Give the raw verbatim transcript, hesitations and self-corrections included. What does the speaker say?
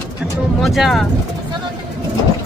এত মজা।